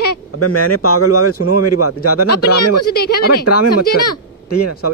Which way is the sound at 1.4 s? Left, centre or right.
Left.